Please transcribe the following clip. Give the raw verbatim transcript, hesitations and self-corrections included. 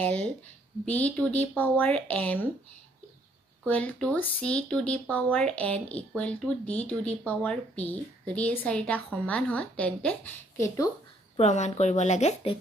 L B to the power m equal to C to the power n equal to D to the power p, যদি এই চাৰিটা সমান হয়, তেন্তে সেইটো প্ৰমাণ কৰিব লাগে।